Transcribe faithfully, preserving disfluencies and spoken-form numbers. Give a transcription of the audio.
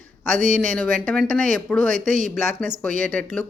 అది నేను వెంట వెంటనే ఎప్పుడూ అయితే ఈ బ్లాక్నెస్ పోయేటట్లు.